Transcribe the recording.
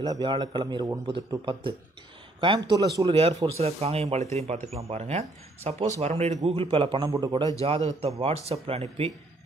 வியாழக்கிழமை இரவு 9 to 10. கோயம்புத்தூரில் சூலூர் ஏர்ஃபோர்ஸில் காங்கேயம்பாளையத்திலையும் பார்த்துக்கலாம் பாருங்கள். சப்போஸ் வர முடியாது கூகுள் பேல பணம் போட்டு கூட ஜாதகத்தை வாட்ஸ்அப்பில் அனுப்பி.